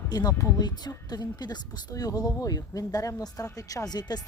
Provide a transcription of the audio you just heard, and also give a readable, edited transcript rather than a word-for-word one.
І на полицю, то він піде з пустою головою. Він даремно стратить час, йти.